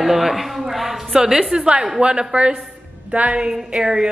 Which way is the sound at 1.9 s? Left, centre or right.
Right.